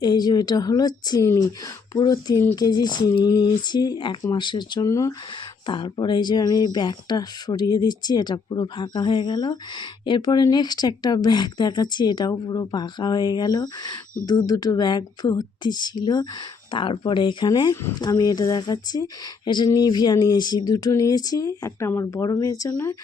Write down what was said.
এই যে এটা হলো চিনি, পুরো 3 কেজি চিনি নিয়েছি এক মাসের জন্য। তারপরে এই যে আমি এই ব্যাগটা সরিয়ে দিচ্ছি, এটা পুরো ফাঁকা হয়ে গেল। এরপরে নেক্সট একটা ব্যাগ দেখাচ্ছি, এটাও পুরো ফাঁকা হয়ে গেল। দুটো ব্যাগ ভর্তি ছিল। তারপরে এখানে আমি এটা দেখাচ্ছি, এটা নিভিয়া নিয়েছি, দুটো নিয়েছি, একটা আমার বড় মেয়ের জন্য।